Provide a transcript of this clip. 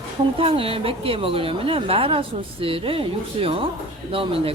홍탕을 맵게 먹으려면 마라 소스를 육수용 넣으면.